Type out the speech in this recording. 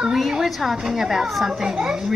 We were talking about something.